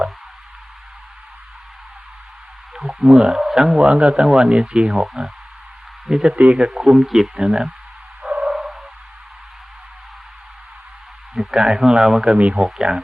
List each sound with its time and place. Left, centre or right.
3.0 s speech: centre
3.8 s speech: right
4.9 s speech: centre
6.3 s speech: right
6.9 s speech: centre
8.4 s a sound: centre
11.3 s speech: centre
12.4 s speech: right
12.9 s speech: centre